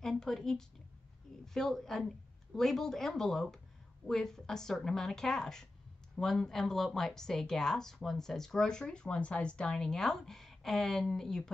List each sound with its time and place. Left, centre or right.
0.0 s a woman's voice: centre